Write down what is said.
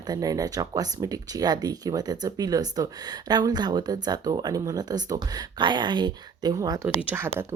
आता नयनाच्या कॉस्मेटिकची यादी किंवा त्याचं बिल असतं. राहुल धावतच जातो आणि म्हणत असतो, काय आहे? तेव्हा तो तिच्या हातातून.